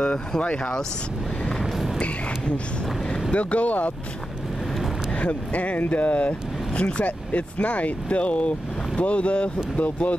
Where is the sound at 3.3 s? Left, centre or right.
Left.